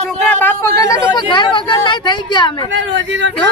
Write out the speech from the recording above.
છોકરા બાપ વગરના તો ઘર વગરના થઈ ગયા અમે.